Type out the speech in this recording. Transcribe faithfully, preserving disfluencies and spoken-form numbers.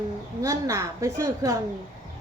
เงินน่ะไปซื้อเครื่อง